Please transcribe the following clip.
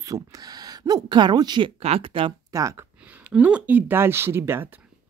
Ну, короче, как-то так. Ну и дальше, ребят.